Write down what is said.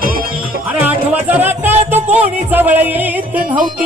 अरे आठवा जरा काय तो कोणी जवळ येत नव्हती.